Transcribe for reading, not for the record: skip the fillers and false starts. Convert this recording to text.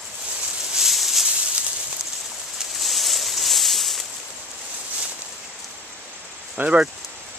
Find the bird.